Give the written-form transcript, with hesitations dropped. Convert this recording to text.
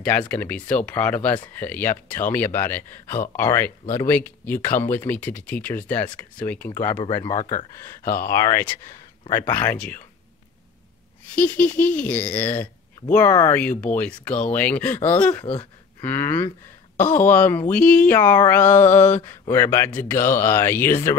Dad's gonna be so proud of us. Yep, tell me about it. All right, Ludwig, you come with me to the teacher's desk so we can grab a red marker. All right, right behind you. Hee hee hee. Where are you boys going? Hmm? Oh, we're about to go, use the